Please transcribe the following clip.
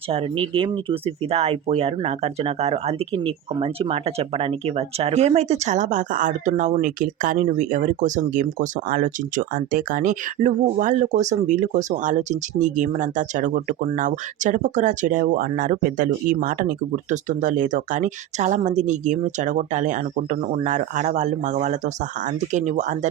నీ గేమ్ని చూసి ఫిదా అయిపోయారు నాగార్జున గారు. అందుకే నీకు ఒక మంచి మాట చెప్పడానికి వచ్చారు. గేమ్ అయితే చాలా బాగా ఆడుతున్నావు నిఖిల్, కానీ నువ్వు ఎవరి కోసం గేమ్ కోసం ఆలోచించు, అంతేకాని నువ్వు వాళ్ళ కోసం వీళ్ళ కోసం ఆలోచించి నీ గేమ్ అంతా చెడగొట్టుకున్నావు. చెడపకురా చెడావు అన్నారు పెద్దలు. ఈ మాట నీకు గుర్తొస్తుందో లేదో కానీ చాలామంది నీ గేమ్ను చెడగొట్టాలి అనుకుంటూ ఉన్నారు, ఆడవాళ్ళు మగవాళ్ళతో సహా. అందుకే నువ్వు అందరి.